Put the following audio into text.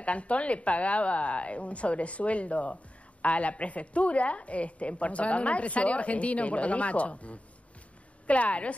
Cantón le pagaba un sobresueldo a la prefectura en Puerto Camacho. Un empresario argentino en Puerto Camacho. Claro,